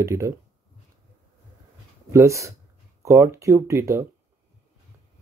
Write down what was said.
Theta plus cot cube theta.